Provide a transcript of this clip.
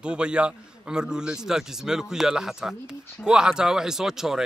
Duubayaa Cumar Dhuule isbitaalkiisa meel ku yaalla, xataa kuwa xataa waxay soo jooreen.